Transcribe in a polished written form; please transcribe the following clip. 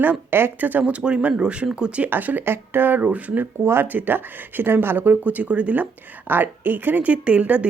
1 চা চামচ পরিমাণ রসুন কুচি, আসলে একটা রসুনের কোয়া যেটা সেটা আমি ভালো করে কুচি করে দিলাম। আর এইখানে যে তেলটা